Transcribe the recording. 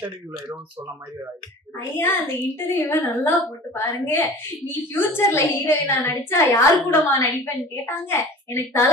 இன்டர்வியூல ஏதோ சொன்ன மாதிரி. ஐயா, அந்த இன்டர்வியூவை நல்லா போட்டு பாருங்க. நீ ஃபியூச்சர்ல ஹீரோயினா நடிச்சா யாரு கூடமா நடிப்பேன்னு கேட்டாங்க. எனக்கு தலை.